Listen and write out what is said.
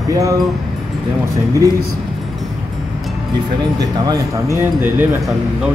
Tenemos en gris, diferentes tamaños también, del M hasta el doble.